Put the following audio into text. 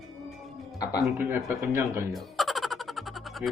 Apa? Mungkin efek kenyang kali ya.